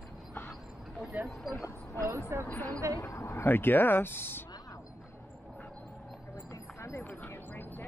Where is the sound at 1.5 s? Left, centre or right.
Left.